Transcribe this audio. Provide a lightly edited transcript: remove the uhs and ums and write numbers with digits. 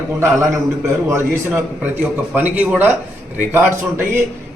అలానే ఉండిపోయారు. వాళ్ళు చేసిన ప్రతి ఒక్క పనికి కూడా రికార్డ్స్ ఉంటాయి.